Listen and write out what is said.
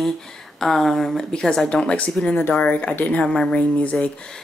Because I don't like sleeping in the dark. I didn't have my rain music.